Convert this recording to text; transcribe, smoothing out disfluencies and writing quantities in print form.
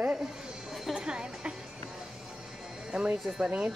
Time. Emily's just letting it.